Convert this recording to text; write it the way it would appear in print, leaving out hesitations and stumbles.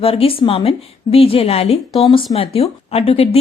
Varghese Mammen, B J. Lali, Thomas Mathew, advocate.